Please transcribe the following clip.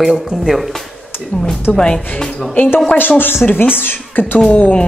Foi ele que me deu. Muito bem. Muito bom. Então, quais são os serviços que tu